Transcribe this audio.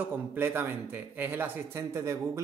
Completamente. Es el asistente de Google.